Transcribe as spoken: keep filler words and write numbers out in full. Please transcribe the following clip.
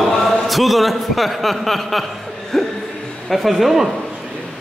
Tudo, né? Vai fazer uma?